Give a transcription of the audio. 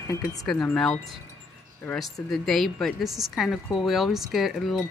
I think it's gonna melt the rest of the day, but this is kind of cool. We always get a little